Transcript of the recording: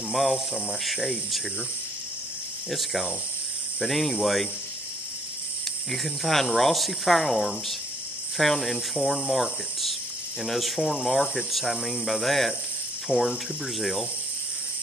Moth on my shades here. It's gone. But anyway, you can find Rossi firearms found in foreign markets. And those foreign markets, I mean by that, foreign to Brazil.